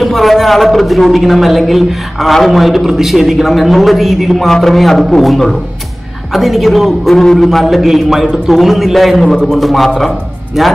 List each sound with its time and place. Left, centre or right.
0.0 s a man's voice: centre